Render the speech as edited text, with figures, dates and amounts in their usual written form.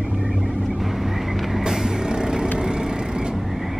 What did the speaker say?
(no speech)